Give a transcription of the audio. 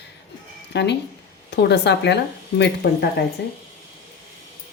आणि थोडंसं आपल्याला मीठ पण टाकायचं आहे.